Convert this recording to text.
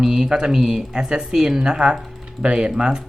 นี้ก็จะมี Assassin นะคะ Blade Master.